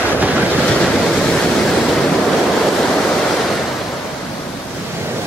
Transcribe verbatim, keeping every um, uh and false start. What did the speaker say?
(no speech)